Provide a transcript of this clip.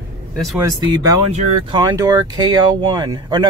This was the Bellinger Kondor KL1. Or no,